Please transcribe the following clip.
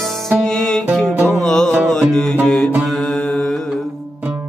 İkbalime.